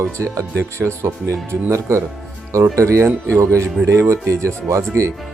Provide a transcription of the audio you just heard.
चे अध्यक्ष स्वप्नील जुन्नरकर, रोटरियन योगेश भिडे व तेजस वाजगे.